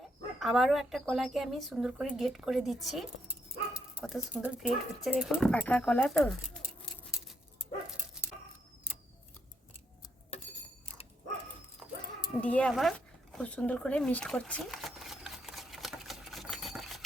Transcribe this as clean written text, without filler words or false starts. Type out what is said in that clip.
আবারও একটা কলাকে আমি সুন্দর করে গ্রেট করে দিচ্ছি। কত সুন্দর গ্রেট হচ্ছে দেখুন, পাকা কলা তো। দিয়ে আবার খুব সুন্দর করে মিক্সড করছি।